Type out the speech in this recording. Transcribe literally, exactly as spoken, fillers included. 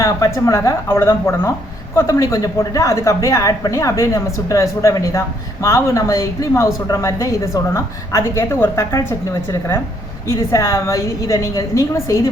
பச்சை மிளகா அவ்வளோதான் போடணும். கொத்தமல்லி கொஞ்சம் போட்டுட்டு அதுக்கு அப்படியே ஆட் பண்ணி அப்படியே நம்ம சுட்ட சுட வேண்டியதான். மாவு நம்ம இட்லி மாவு சுடுற மாதிரி தான் இதை சுடணும். அதுக்கேற்ற ஒரு தக்காளி சட்னி வச்சுருக்கிறேன். இது ச இதை நீங்கள் நீங்களும் செய்து.